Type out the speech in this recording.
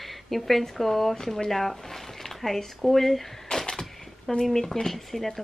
Yung friends ko simula high school. Mamimit niyo siya sila.